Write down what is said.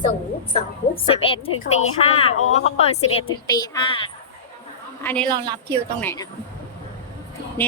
0 2 11ถึงตี 5โอ้เขาเปิด11ถึงตี 5อันนี้เรารับคิวตรงไหนนะ